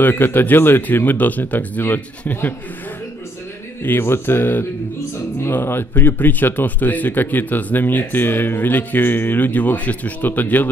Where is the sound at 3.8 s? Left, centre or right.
Left.